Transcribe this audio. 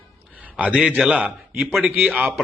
అదే జల ఇప్పటికీ ఆ